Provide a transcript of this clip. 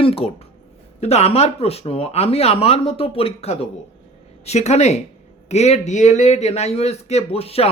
Court. কিন্তু আমার প্রশ্ন, আমি আমার মতো পরীক্ষা দেবো, সেখানে কে ডিএলএড এনআইওএস কে বসছে।